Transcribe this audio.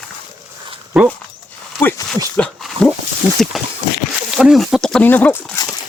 Bro! Uy! Uy! Lah. Bro, putik. Ano yung putok kanina, bro?